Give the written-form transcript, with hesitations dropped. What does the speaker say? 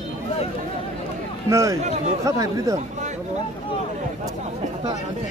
नै अखा थाइफ्रिदों।